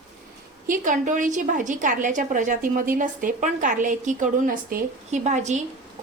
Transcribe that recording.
ही कंटोळीची भाजी कारल्याच्या प्रजातीमधील असते, पण कारल्या इतकी कडू नसते. ही भाजी.